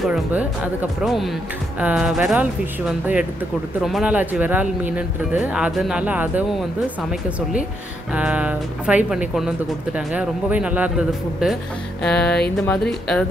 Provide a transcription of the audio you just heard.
குழம்பு, அதுக்கப்புறம் விரால் ஃபிஷ் வந்து எடுத்து கொடுத்து, ரொம்ப நாள் ஆச்சு விரால் மீனுன்றது, அதனால் அதுவும் வந்து சமைக்க சொல்லி ஃப்ரை பண்ணி கொண்டு வந்து கொடுத்துட்டாங்க. ரொம்பவே நல்லா இருந்தது ஃபுட்டு. இந்த மாதிரி அதாவது.